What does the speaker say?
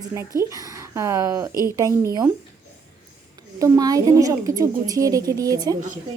নাকি এইটাই নিয়ম। তো মা এখানে সব কিছু গুছিয়ে রেখে দিয়েছে।